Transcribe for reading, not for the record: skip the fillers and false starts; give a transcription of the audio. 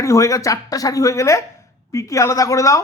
হয়ে গেলে, চারটা সারি হয়ে গেলে পিকে আলাদা করে দাও।